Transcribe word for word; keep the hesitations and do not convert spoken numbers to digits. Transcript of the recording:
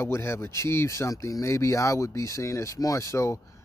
Would have achieved something. Maybe I would be seen as smart. So